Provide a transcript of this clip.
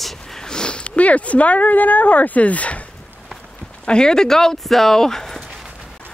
We are smarter than our horses. I hear the goats though.